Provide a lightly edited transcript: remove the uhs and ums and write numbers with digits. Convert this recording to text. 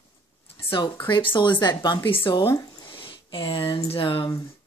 So crepe sole is that bumpy sole, and